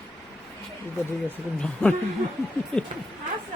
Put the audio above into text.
ঠিক আছে।